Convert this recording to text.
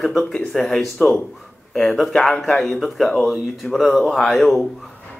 Dadka isa haysto, dadka caanka iyo dadka oo youtuberada u haayo.